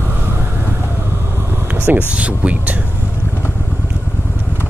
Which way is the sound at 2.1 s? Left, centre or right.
Right.